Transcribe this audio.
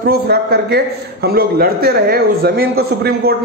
Proof रख करके हम लोग लड़ते रहे। उस जमीन को सुप्रीम कोर्ट।